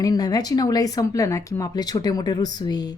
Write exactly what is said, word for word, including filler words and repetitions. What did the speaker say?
आणि नव्याची नवलाई संपलं ना की मग आपले छोटे मोठे रुसवे.